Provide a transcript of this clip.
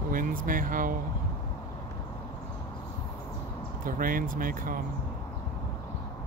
The winds may howl, the rains may come.